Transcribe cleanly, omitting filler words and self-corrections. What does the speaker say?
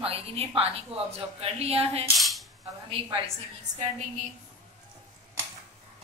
Maggi ने पानी को ऑब्जर्व कर लिया है। अब हम एक बार इसे मिक्स कर देंगे।